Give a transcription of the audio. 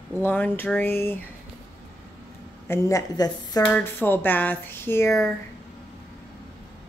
Laundry, and the third full bath here.